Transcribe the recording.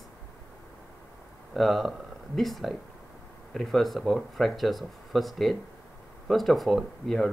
This slide refers about fractures of first aid. First of all, we have